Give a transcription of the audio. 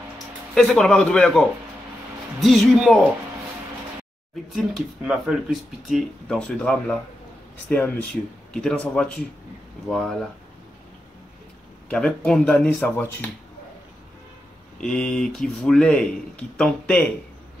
Et c'est qu'on n'a pas retrouvé les corps. 18 morts. La victime qui m'a fait le plus pitié dans ce drame-là, c'était un monsieur qui était dans sa voiture. Voilà. Qui avait condamné sa voiture. Et qui voulait, qui tentait.